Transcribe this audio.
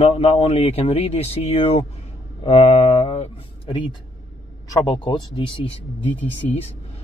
Not only you can read ECU, read trouble codes, DTCs.